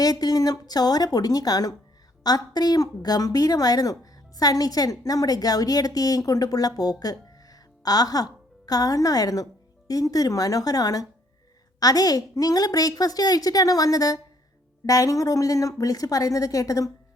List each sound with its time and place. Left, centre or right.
0.0 s a woman's voice: left